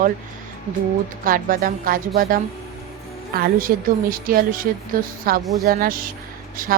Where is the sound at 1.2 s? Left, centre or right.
Right.